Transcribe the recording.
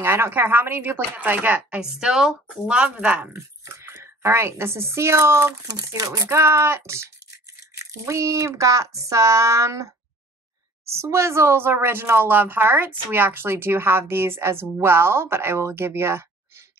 I don't care how many duplicates I get. I still love them. All right, this is sealed. Let's see what we've got. We've got some Swizzels original love hearts. We actually do have these as well, but I will give you